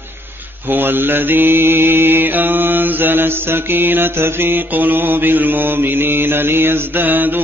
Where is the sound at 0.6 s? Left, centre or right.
Right.